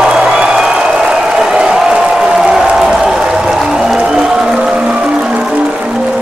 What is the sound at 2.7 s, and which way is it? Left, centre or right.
Music, centre.